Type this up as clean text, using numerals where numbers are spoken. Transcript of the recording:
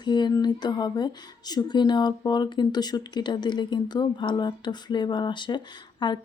শুকিয়ে নিতে হবে। শুকিয়ে নেওয়ার পর কিন্তু শুটকিটা দিলে কিন্তু ভালো একটা ফ্লেভার আসে। আর।